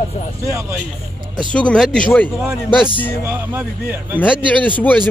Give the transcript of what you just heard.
بيع ضعيف. السوق مهدي شوي بس. ما بيبيع. مهدي عن أسبوع.